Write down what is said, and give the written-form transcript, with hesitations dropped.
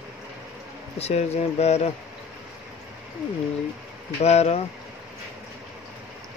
यसरी चाहिँ 12 12।